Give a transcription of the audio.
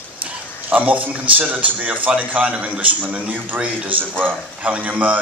I'm often considered to be a funny kind of Englishman, a new breed, as it were, having emerged.